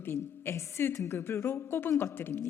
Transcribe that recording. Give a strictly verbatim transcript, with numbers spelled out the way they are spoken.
S 등급으로 꼽은 것들입니다.